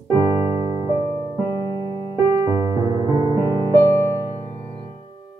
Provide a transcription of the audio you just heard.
(no speech)